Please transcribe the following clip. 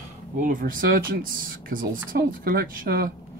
Wall of Resurgence, Kazul's Cult Collector.